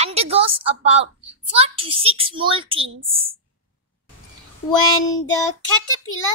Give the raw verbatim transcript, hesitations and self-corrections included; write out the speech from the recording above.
Undergoes about four to six moltings. When the caterpillar